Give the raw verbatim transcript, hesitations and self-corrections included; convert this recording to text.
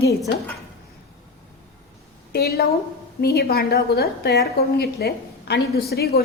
घ्यायचं. तेल लावून मी हे भांडं अगोदर तयार करून घेतलंय. आणि दुसरी गोष्ट.